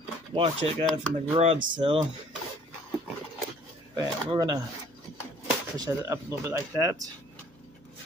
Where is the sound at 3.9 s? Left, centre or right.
Centre.